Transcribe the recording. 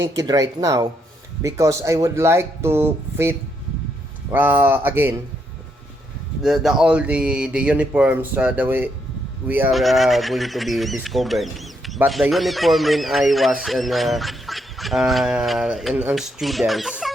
Naked right now because I would like to fit again the all the uniforms the way we are going to be discovered. But the uniform when I was in students.